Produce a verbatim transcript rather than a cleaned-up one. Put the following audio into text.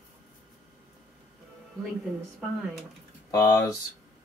Lengthen the spine. Pause.